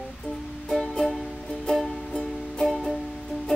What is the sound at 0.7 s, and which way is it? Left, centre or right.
Music, centre.